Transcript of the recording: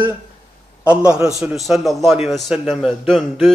Allah Resulü sallallahu aleyhi ve selleme döndü.